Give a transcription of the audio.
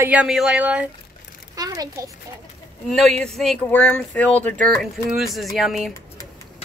Yummy, Lila? I haven't tasted it. No, you think worm-filled dirt and poos is yummy?